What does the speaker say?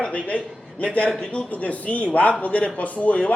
થઈ ગઈ. મેં ત્યારે કીધું હતું કે સિંહ, વાઘ વગેરે પશુઓ એવા.